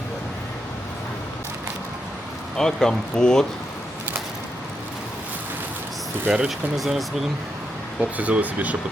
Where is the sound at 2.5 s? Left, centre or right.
Centre.